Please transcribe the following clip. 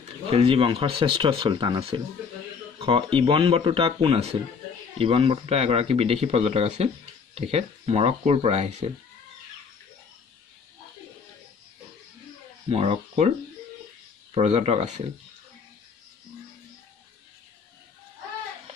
খিলজী বংশৰ শ্ৰেষ্ঠ চুলতান আছিল। খ, ইবন বটুতা কোন আছিল? ইবন বটুতা এগৰাকী বিদেশী পৰ্যটক আছিল। তেখেত মৰক্কোৰ পৰা আহিছিল। মৰক্কোৰ পৰ্যটক আছিল।